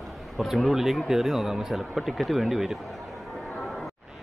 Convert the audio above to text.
കുറച്ചും കൂടി ഉള്ളിലേക്ക് കയറി നോക്കാം, ചിലപ്പോൾ ടിക്കറ്റ് വേണ്ടി വരും.